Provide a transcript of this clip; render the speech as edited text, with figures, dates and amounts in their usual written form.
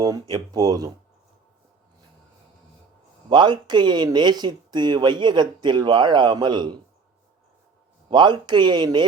எப்போதும். வாழ்க்கையை நேசித்து வையகத்தில் வாழாமல் வாழ்க்கையை.